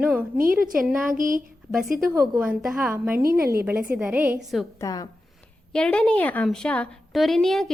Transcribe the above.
ನೀರು ಚೆನ್ನಾಗಿ ಬಸಿದು ಹೋಗುವಂತಹ ಮಣ್ಣಿನಲ್ಲಿ ಬೆಳೆಸಿದರೆ ಸೂಕ್ತ. ಎರಡನೆಯ ಅಂಶ ಟೊರೆನಿಯಾ.